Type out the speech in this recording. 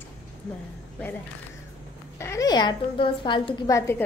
अरे यार तुम तो बस फालतू की बातें कर।